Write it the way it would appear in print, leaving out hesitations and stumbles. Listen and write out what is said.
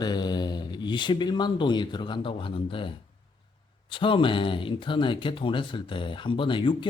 네, 21만 동이 들어간다고 하는데 처음에 인터넷 개통을 했을 때 한 번에 6개월.